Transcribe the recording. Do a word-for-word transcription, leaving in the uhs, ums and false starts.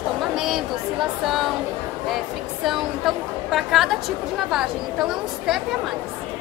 Tombamento, oscilação, é, fricção, então para cada tipo de lavagem. Então é um step a mais.